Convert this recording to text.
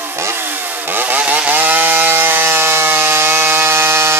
(no speech)